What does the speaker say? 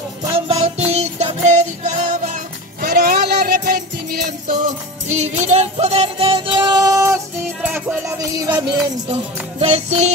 Juan Bautista predicaba para el arrepentimiento y vino el poder de Dios y trajo el avivamiento.